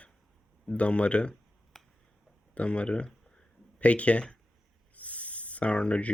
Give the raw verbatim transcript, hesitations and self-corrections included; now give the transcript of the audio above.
Damarı damarı peke sarnıcı.